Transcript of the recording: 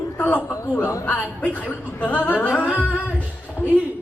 ตลกกับกูเหรอ อะไร เฮ้ยใครมัน เฮ้ย อี